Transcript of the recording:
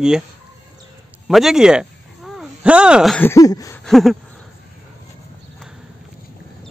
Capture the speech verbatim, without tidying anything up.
है, मजे की है। हाँ।